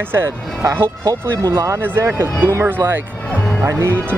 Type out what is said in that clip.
I said, I hopefully Mulan is there, because Boomer's like, I need to